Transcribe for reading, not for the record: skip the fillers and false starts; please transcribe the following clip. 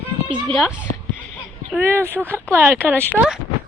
Biz biraz. Böyle sokak var arkadaşlar.